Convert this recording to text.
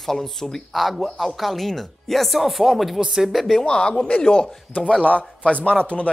Falando sobre água alcalina. E essa é uma forma de você beber uma água melhor. Então vai lá, faz maratona da